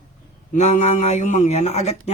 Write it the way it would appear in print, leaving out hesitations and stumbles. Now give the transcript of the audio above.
Nga nga yung mangya, nakagat niya.